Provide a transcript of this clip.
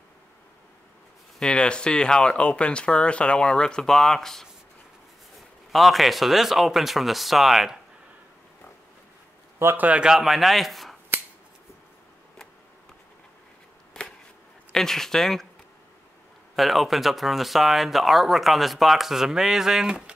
Need to see how it opens first. I don't want to rip the box. Okay, so this opens from the side. Luckily I got my knife. Interesting that it opens up from the side. The artwork on this box is amazing.